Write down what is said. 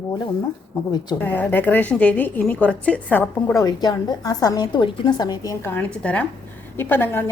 പോലെ ഒന്ന് നമുക്ക് വെച്ചു ഡെക്കറേഷൻ ചെയ്ത് ഇനി കുറച്ച് സിറപ്പും കൂടെ ഒഴിക്കാനുണ്ട്. ആ സമയത്ത് ഒഴിക്കുന്ന സമയത്ത് ഞാൻ കാണിച്ചു തരാം. ഇപ്പം നിങ്ങൾ.